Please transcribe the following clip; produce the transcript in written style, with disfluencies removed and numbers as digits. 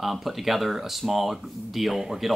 put together a small deal or get a